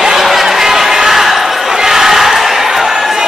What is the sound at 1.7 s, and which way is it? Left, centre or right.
Crowd, centre.